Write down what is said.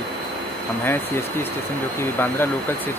हम हैं CST station जो कि बांद्रा लोकल से।